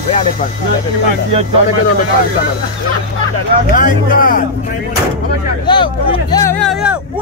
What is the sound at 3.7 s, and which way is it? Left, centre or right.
Speech, left.